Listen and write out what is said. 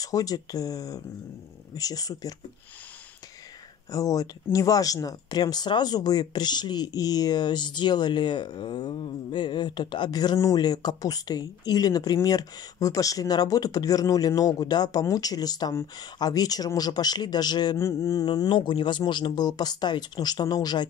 Происходит вообще супер. Вот. Неважно, прям сразу вы пришли и сделали, обвернули капустой. Или, например, вы пошли на работу, подвернули ногу, да, помучились там, а вечером уже пошли, даже ногу невозможно было поставить, потому что она уже